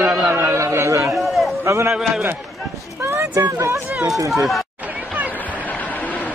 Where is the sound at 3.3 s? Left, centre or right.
Right.